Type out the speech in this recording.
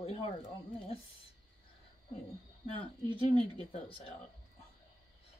Really hard on this. Ooh, now, you do need to get those out.